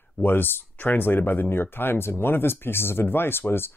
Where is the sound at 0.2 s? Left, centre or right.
Left.